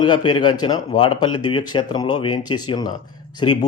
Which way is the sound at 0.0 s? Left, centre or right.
Centre.